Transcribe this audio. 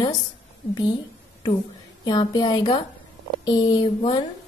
B2, यहाँ पे आएगा A1।